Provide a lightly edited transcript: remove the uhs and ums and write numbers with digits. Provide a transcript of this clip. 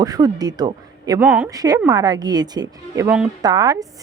ওষুধ দিত এবং সে মারা গিয়েছে এবং তার।